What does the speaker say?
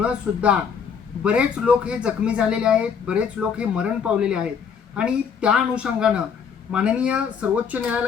सुद्धा बरेच लोक हे जखमी झालेले आहेत, बरेच लोक हे मरण पावलेले आहेत आणि त्या अनुषंगानं माननीय सर्वोच्च न्यायालय.